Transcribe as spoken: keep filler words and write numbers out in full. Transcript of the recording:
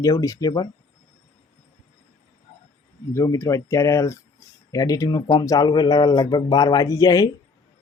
દેવું ડિસ્પ્લે પર. જો મિત્રો, અત્યારે એડિટિંગનું કામ ચાલુ છે, લગભગ બાર વાગી ગયા છે.